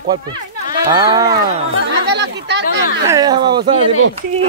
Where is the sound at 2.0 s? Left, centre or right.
Right.